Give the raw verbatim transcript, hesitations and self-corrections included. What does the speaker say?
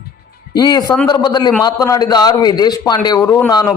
ಈ ಸಂದರ್ಭದಲ್ಲಿ ಮಾತನಾಡಿದ ಆರ್ ವಿ ದೇಶಪಾಂಡೆ ಅವರು, ನಾನು.